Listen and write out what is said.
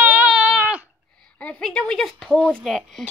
And I think that we just paused it.